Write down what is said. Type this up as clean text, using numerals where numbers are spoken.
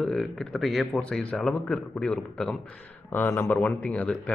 கிட்டத்தட்ட A4 size அளவுக்கு இருக்கக்கூடிய ஒரு புத்தகம். நம்பர் 1 திங் அது.